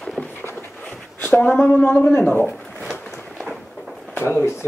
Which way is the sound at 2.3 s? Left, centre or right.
Left.